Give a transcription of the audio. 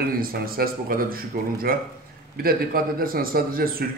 insanı ses bu kadar düşük olunca. Bir de dikkat edersen sadece sürgü.